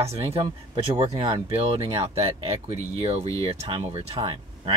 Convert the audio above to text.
Passive income, but you're working on building out that equity year over year, time over time.